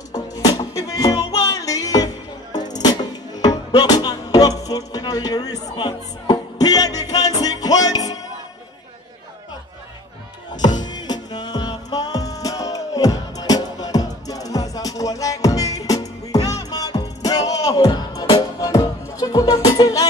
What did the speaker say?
If you want leave, broke and broke foot, you know your response. Pay the consequence. Nah, man. As a boy like me, we are mad, no. She could have put it like.